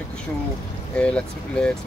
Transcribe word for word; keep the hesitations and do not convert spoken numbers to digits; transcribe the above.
שקשור לצמיחה.